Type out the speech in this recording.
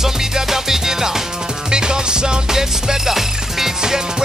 Some be the beginner, because sound gets better, beats get.